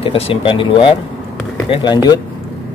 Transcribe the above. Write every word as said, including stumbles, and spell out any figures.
Kita simpan di luar. Oke, lanjut.